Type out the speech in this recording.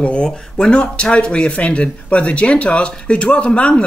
Law were not totally offended by the Gentiles who dwelt among them.